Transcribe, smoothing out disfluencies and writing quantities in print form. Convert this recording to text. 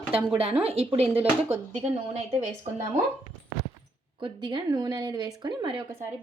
మొత్తం కూడాను. ఇప్పుడు ఇందులోకి కొద్దిగా నూనె అయితే వేసుకుందాము. కొద్దిగా నూనె అనేది వేసుకొని మరి ఒకసారి.